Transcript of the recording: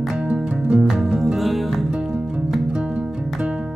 That.